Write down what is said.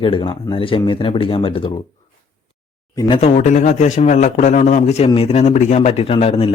എടുക്കണം, എന്നാലേ ചെമ്മീത്തിനെ പിടിക്കാൻ പറ്റത്തുള്ളൂ. പിന്നെ തോട്ടിലൊക്കെ അത്യാവശ്യം വെള്ളക്കൂടലുകൊണ്ട് നമുക്ക് ചെമ്മീത്തിനൊന്നും പിടിക്കാൻ പറ്റിയിട്ടുണ്ടായിരുന്നില്ല.